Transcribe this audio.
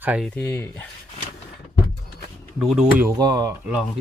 ใครที่ ดูอยู่ก็ลอง